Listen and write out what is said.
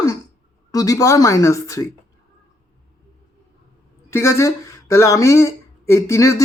To the power -3। ঠিক আছে? তাহলে আমি এই তিনের দুই।